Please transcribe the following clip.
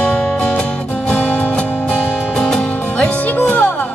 얼씨구!